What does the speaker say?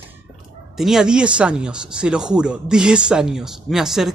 Tenía 10 años, se lo juro, 10 años. Me acerqué.